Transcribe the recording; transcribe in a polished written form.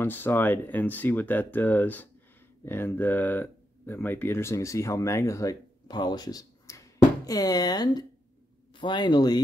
One side and see what that does. And it might be interesting to see how magnesite polishes. And finally,